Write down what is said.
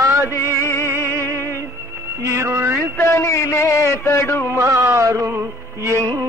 இருள் தனிலே தடுமாறும்.